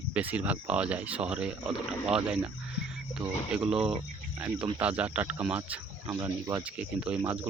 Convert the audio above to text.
বেশিরভাগ পাওয়া যায়, শহরে অতটা পাওয়া যায় না। তো এগুলো একদম তাজা টাটকা মাছ আমরা নিব আজকে। কিন্তু ওই মাছগুলো।